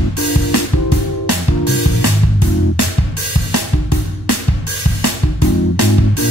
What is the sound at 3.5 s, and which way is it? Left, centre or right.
Music, left.